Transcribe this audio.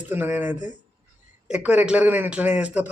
నేనైతే ఎక్కువ రెగ్యులర్గా నేను ఇట్లనే చేస్తాను.